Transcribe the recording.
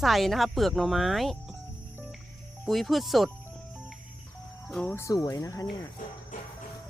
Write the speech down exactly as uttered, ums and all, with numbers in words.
ใส่นะคะ เปลือกหน่อไม้ ปุ๋ยพืชสด โอ้สวยนะคะเนี่ย